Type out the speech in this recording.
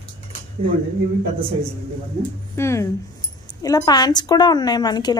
ఇదిగోండి, ఇవి పెద్ద సైజు అండి ఇవన్నీ. ఇలా ప్యాంట్స్ కూడా ఉన్నాయి మనకి.